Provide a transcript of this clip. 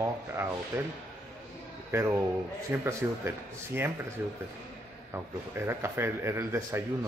A hotel, pero siempre ha sido hotel, siempre ha sido hotel. Aunque era café, era el desayuno.